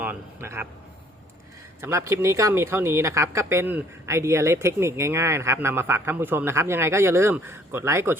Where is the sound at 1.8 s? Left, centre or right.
Centre.